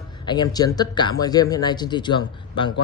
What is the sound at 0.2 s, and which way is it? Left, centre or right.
Speech, centre.